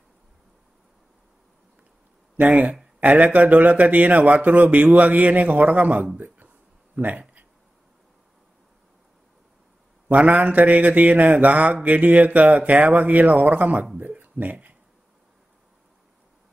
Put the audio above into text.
දැන් ඇලක දොලක තියෙන වතුර බිව්වා කියන එක හොරකමක්ද? නෑ. වනාන්තරයක තියෙන ගහක් ගෙඩියක කෑවා කියලා හොරකමක්ද? නෑ.